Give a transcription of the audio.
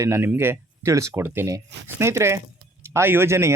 ನಾನು ನಿಮಗೆ ತಿಳಿಸ್ಕೊಡ್ತೀನಿ. ಸ್ನೇಹಿತರೆ, ಆ ಯೋಜನೆಯ